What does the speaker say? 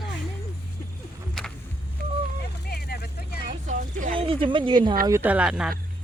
นี่จะมายืนหาวอยู่ตลาดนัด